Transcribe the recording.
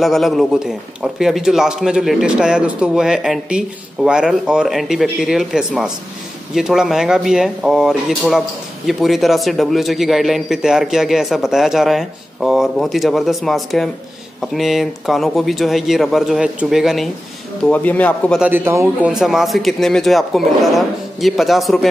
अलग अलग लोगो थे। और फिर अभी जो लास्ट में जो लेटेस्ट आया दोस्तों वो है एंटी वायरल और anti bacterial face mask. ये थोड़ा महंगा भी है और ये पूरी तरह से WHO की गाइडलाइन पे तैयार किया गया ऐसा बताया जा रहा है। और बहुत ही ज़बरदस्त मास्क है, अपने कानों को भी जो है ये रबर जो है चुभेगा नहीं। तो अभी मैं आपको बता देता हूँ कौन सा मास्क कितने में जो है आपको मिलता था। ये 50 रुपये।